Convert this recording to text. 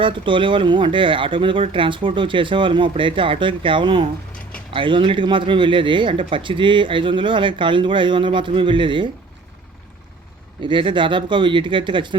తోలేవాళ్ళము, అంటే ఆటో మీద కూడా ట్రాన్స్పోర్ట్ చేసేవాళ్ళము. అప్పుడైతే ఆటోకి కేవలం 500 ఇటుక మాత్రమే వెళ్ళేది. అంటే పచ్చిది 500, అలాగే కాలింది కూడా 500 మాత్రమే వెళ్ళేది. ఇదైతే దాదాపుగా 1000 ఇటుక అయితే ఖచ్చితంగా.